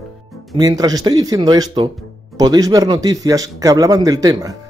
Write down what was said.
Mientras estoy diciendo esto, podéis ver noticias que hablaban del tema.